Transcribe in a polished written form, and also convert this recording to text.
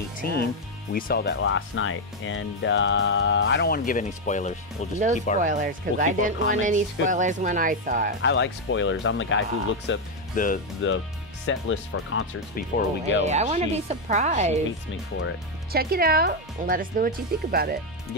18. We saw that last night, and I don't want to give any spoilers. We'll just No keep spoilers, because I didn't want any spoilers when I saw it. I like spoilers. I'm the guy who looks up the set list for concerts before we go. I want to be surprised. She hates me for it. Check it out and let us know what you think about it.